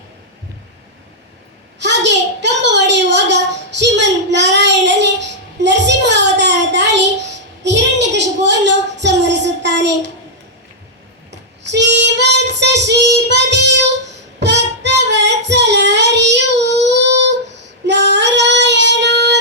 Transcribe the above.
ಹಾಗೆ ಕಂಬ ಒಡೆಯುವಾಗ ಶ್ರೀಮನ್ ನಾರಾಯಣನೇ ನರಸಿಂಹ ಅವತಾರ ತಾಳಿ ಹಿರಣ್ಯಕಶಿಪುವನ್ನು ಸಂಹರಿಸುತ್ತಾನೆ. ಶ್ರೀವತ್ಸ ಶ್ರೀಪತಿಯು ಭಕ್ತವತ್ಸಲ ಹರಿಯು ನಾರಾಯಣ.